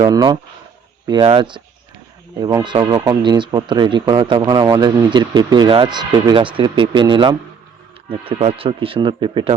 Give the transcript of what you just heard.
জন্য পেঁয়াজ এবং সব রকম জিনিসপত্র রেডি করা হয়। তারপর আমাদের নিজের পেঁপে গাছ থেকে পেঁপে নিলাম। দেখতে পাচ্ছ কি সুন্দর পেঁপেটা।